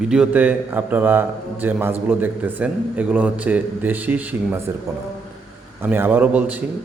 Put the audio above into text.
ভিডিওতে আপনারা যে মাছগুলো দেখতেছেন এগুলো হচ্ছে দেশি শিং মাছের পোনা। আমি আবারও বলছি,